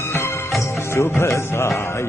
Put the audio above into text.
ശുഭസായ.